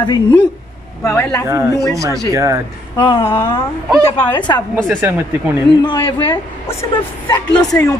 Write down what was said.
Lavi nou. Ou pa wè, lavi nou e chanje. Oh my God. Ah, m te pare sa pou ou. Mwen se sèl mwen te konnen wi. Non, e vre. Ou se mwen fèk lanse yon.